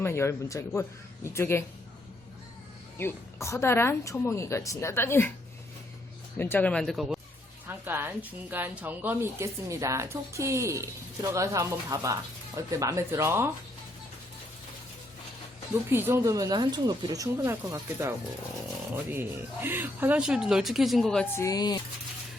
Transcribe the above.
열 문짝이고 이쪽에 커다란 초몽이가 지나다니는 문짝을 만들 거고. 잠깐 중간 점검이 있겠습니다. 토끼 들어가서 한번 봐봐. 어때? 마음에 들어? 높이 이 정도면 한층 높이로 충분할 것 같기도 하고. 어디 화장실도 널찍해진 것 같지.